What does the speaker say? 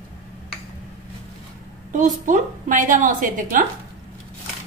2 spoon மைதா மாவு சேர்த்துக்கலாம்.